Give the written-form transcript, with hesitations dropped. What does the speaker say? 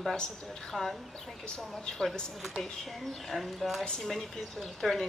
Ambassador Khan, thank you so much for this invitation. And I see many people turning.